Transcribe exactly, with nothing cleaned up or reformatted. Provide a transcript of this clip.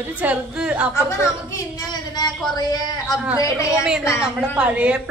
ഒരു ചെറുത് അപ്പൊ നമുക്ക് ഇന്ന ഇതിനെ കൊറേ അപ്ഗ്രേഡ് റൂമിൽ നിന്ന് നമ്മുടെ പഴയ.